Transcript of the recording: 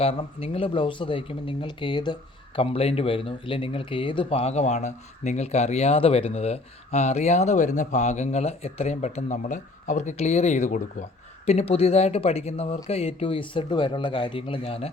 കാരണം നിങ്ങൾ ബ്ലൗസ് തയ്ക്കുമ്പോൾ നിങ്ങൾക്ക് ഏത് കംപ്ലൈൻറ്റ് വരുന്നു, ഇല്ലെങ്കിൽ നിങ്ങൾക്ക് ഏത് ഭാഗമാണ് നിങ്ങൾക്കറിയാതെ വരുന്നത്, ആ അറിയാതെ വരുന്ന ഭാഗങ്ങൾ എത്രയും പെട്ടെന്ന് നമ്മൾ അവർക്ക് ക്ലിയർ ചെയ്ത് കൊടുക്കുക. പിന്നെ പുതിയതായിട്ട് പഠിക്കുന്നവർക്ക് A to Z വരെയുള്ള കാര്യങ്ങൾ ഞാൻ.